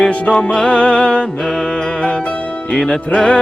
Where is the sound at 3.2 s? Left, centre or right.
Centre.